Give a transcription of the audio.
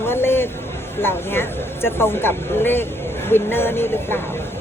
ว่าเลขเหล่านี้จะตรงกับเลข winner นี่หรือเปล่า